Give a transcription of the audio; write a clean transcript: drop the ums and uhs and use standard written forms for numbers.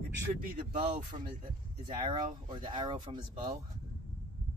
It should be the bow from his arrow, or the arrow from his bow.